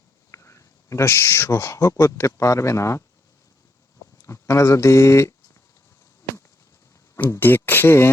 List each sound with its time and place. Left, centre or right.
0.3 s speech: left
4.2 s speech: left
7.3 s speech: left